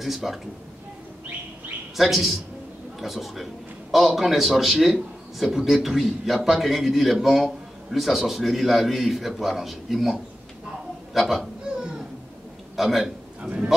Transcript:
Existe partout. Ça existe, la sorcellerie. Or, quand on est sorcier, c'est pour détruire. Il n'y a pas quelqu'un qui dit il est bon, lui, sa sorcellerie là, lui, il fait pour arranger. Il ment. Il n'y a pas. Amen. Amen.